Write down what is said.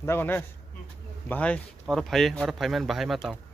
Da Ganesh, bahai, oro phai, oro phaiman bahai ma tong.